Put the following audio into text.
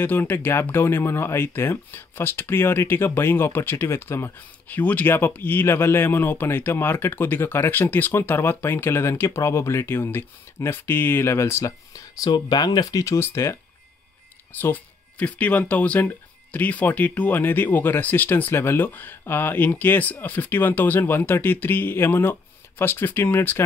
లేదు అంటే gap down ఏమైనా అయితే first ప్రియారిటీగా buying opportunity వెతుకుతాం. Huge gap up ఈ లెవెల్లో ఏమైనా ఓపెన్ అయితే మార్కెట్ కొద్దిగా కరెక్షన్ తీసుకొని తర్వాత పైనకి వెళ్ళేదానికి ప్రాబబిలిటీ ఉంది నిఫ్టీ లెవెల్స్లో. సో బ్యాంక్ నిఫ్టీ చూస్తే సో 51,342 అనేది ఒక resistance level. In case 51,133 ఏమైనా ఫస్ట్ 15 మినిట్స్.